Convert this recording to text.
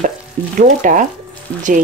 ডোটা, যে।